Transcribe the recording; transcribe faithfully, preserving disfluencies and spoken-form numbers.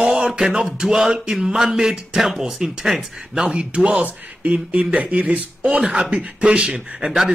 Cannot dwell in man-made temples, in tents. Now he dwells in, in, the, in his own habitation, and that is.